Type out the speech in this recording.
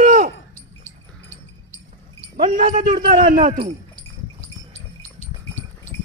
بناں تے جڑدا رہنا توں۔